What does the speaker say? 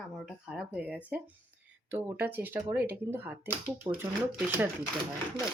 আমার ওটা খারাপ হয়ে গেছে। তো ওটা চেষ্টা করো, এটা কিন্তু হাতে খুব প্রচণ্ড প্রেশার দিতে হয়।